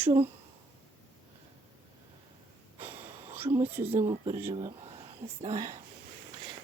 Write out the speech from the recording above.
Що ми цю зиму переживемо. Не знаю.